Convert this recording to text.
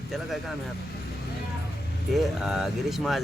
त्याला काय काम आहे आता? ते गिरीश महाजन.